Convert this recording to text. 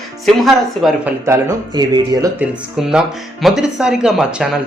సింహరాశి వారి ఫలితాలను ఈ వీడియోలో తెలుసుకుందాం. మొదటిసారిగా మా ఛానల్